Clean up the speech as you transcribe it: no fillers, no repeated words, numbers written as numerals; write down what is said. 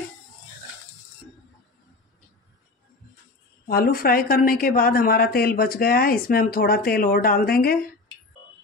आलू फ्राई करने के बाद हमारा तेल बच गया है, इसमें हम थोड़ा तेल और डाल देंगे।